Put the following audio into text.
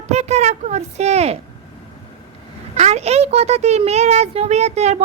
অপেক্ষা করছে। আর এই কথাটি মেরাজ নবিয়তের।